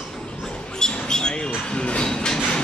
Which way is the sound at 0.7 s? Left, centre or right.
Centre.